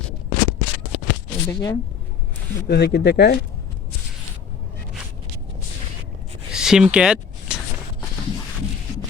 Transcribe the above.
দেখেন, আপনাদেরকে দেখায় সিম ক্ষেত।